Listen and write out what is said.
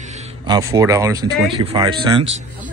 $4.25.